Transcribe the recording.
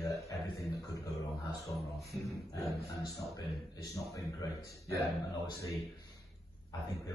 Everything that could go wrong has gone wrong, and it's not been great. And obviously, I think there